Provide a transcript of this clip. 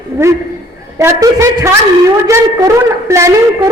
अतिशय छान नियोजन करून, प्लॅनिंग करून.